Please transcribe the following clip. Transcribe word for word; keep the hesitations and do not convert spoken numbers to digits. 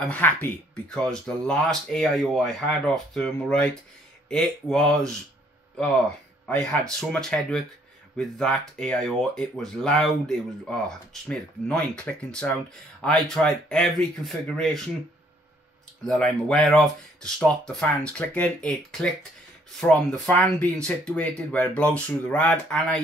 I'm happy because the last A I O I had off Thermalright, it was, oh, I had so much headache with that A I O. It was loud, it was, oh, it just made an annoying clicking sound. I tried every configuration that I'm aware of to stop the fans clicking. It clicked from the fan being situated where it blows through the rad, and I